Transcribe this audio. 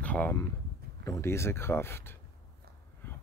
Kam nun diese Kraft.